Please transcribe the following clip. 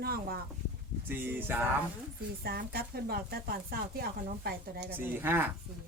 น้องบอก 43 43กับเพิ่นบอกแต่ตอนเช้าที่เอาขนมไปตัวใดก็ 45 สี่